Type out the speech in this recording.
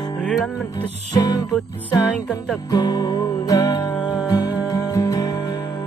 人们的心不再感到孤单。